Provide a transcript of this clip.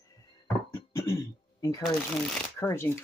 Encouraging.